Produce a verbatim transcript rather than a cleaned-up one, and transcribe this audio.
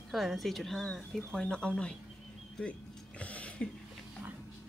เท่าไหร่นะ สี่จุดห้า พี่พลอยเนาะเอาหน่อยเฮ้ย